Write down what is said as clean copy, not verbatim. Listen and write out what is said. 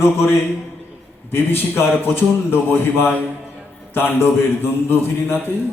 করে বিভীষিকার প্রচণ্ড মহিমায় তাণ্ডবের দ্বন্দ্ব ফিরিনাতে।